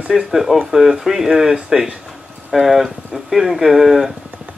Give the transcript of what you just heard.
Consists of three stages. Filling.